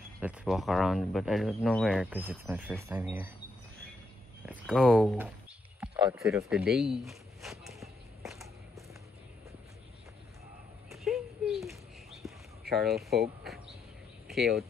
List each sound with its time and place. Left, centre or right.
0.2 s speech: centre
4.5 s speech: centre
6.7 s walk: centre
10.9 s a sound: centre
14.2 s speech: centre